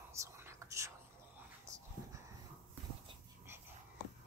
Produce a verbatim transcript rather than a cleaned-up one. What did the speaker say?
So I'm not gonna show you the ones.